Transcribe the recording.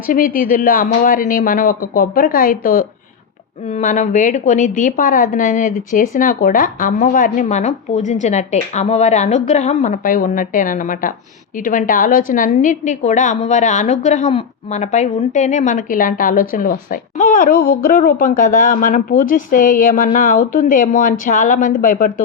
పంచమి తిథుల్లో అమ్మవారిని మనం ఒక కొబ్బరికాయతో మనం వేడుకొని దీపారాధన అనేది చేసినా కూడా అమ్మవారిని మనం పూజించినట్టే, అమ్మవారి అనుగ్రహం మనపై ఉన్నట్టేనన్నమాట. ఇటువంటి ఆలోచన అన్నింటినీ కూడా అమ్మవారి అనుగ్రహం మనపై ఉంటేనే మనకి ఇలాంటి ఆలోచనలు వస్తాయి. అమ్మవారు ఉగ్ర రూపం కదా, మనం పూజిస్తే ఏమన్నా అవుతుందేమో అని చాలామంది భయపడుతూ.